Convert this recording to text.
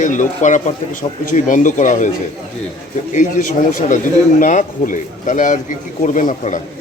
লোক পারাপার থেকে সব কিছুই বন্ধ করা হয়েছে। তো এই যে সমস্যাটা যদি না খোলে তাহলে আজকে কি করবেন আপনারা?